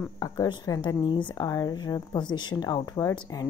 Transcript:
Occurs when the knees are positioned outwards and